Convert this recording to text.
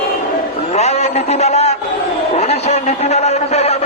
9 নীতিমালা, 19-এর নীতিমালা অনুযায়ী।